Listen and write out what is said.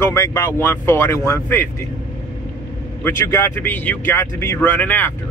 Gonna make about 140, 150. But you got to be running after.